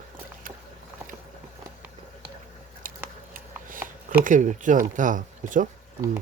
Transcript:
그렇게 맵지 않다. 그죠?